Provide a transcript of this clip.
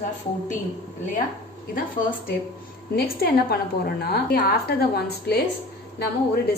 Are 14 இல்லையா? இதுதான் first step. Next என்ன பண்ண போறோம்னா, after the ones place நம்ம ஒரு